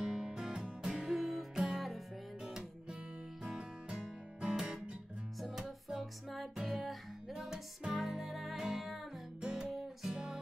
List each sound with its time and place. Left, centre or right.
0.0 s music: centre
5.4 s music: centre
6.5 s music: centre
9.4 s music: centre